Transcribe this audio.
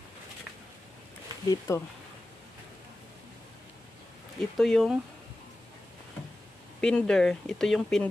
Dito. Ito yung pinder. Ito yung pinder.